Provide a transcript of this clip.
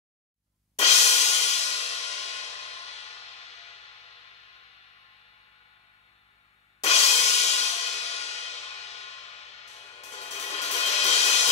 (no speech)